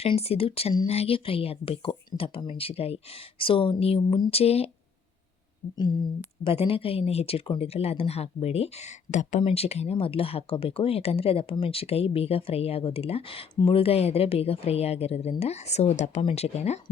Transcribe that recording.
Friends, ಇದು ಚೆನ್ನಾಗಿ fry ಆಗಬೇಕು ದಪ್ಪ ಮೆಣಸಿನ್ಕಾಯಿ. ಸೊ ನೀವು ಮುಂಚೆ ಬದನೆಕಾಯಿನ ಹೆಚ್ಚಿಟ್ಕೊಂಡಿದ್ರಲ್ಲ, ಅದನ್ನು ಹಾಕಬೇಡಿ. ದಪ್ಪ ಮೆಣಸಿನ್ಕಾಯಿನ ಮೊದಲು ಹಾಕ್ಕೋಬೇಕು. ಯಾಕಂದರೆ ದಪ್ಪ ಮೆಣಸಿನ್ಕಾಯಿ ಬೇಗ ಫ್ರೈ ಆಗೋದಿಲ್ಲ, ಮುಳುಗಾಯಿ ಆದರೆ ಬೇಗ ಫ್ರೈ ಆಗಿರೋದ್ರಿಂದ. ಸೊ ದಪ್ಪ ಮೆಣಸಿನ್ಕಾಯಿನ.